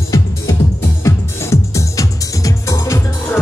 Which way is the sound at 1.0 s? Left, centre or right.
Left.